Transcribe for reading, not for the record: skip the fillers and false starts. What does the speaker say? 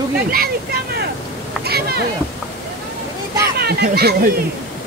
¡La Gladys, cama! ¡Eva! ¡Eva, la Gladys!